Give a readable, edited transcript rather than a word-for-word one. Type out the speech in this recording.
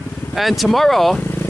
And tomorrow,